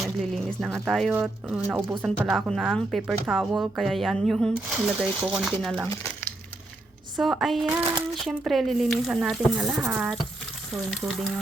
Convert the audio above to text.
Naglilinis na nga tayo. Naubusan pala ako ng paper towel, kaya yan yung nilagay ko, konti na lang. So, ayan, syempre lilinisan natin nga lahat. So, including yung